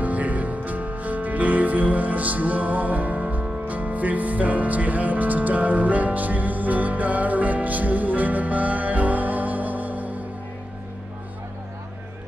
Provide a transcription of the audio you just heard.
Here, leave you as you are. If he felt he had to direct you and direct you into my arms.